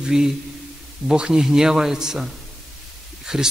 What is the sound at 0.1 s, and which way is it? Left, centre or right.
A man's voice, centre.